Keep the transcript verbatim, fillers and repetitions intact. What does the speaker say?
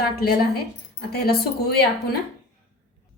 आटलेला आहे. आता ह्याला सुकवूया आपण.